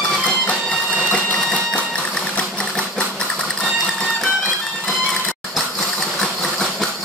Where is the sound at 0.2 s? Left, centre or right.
Centre.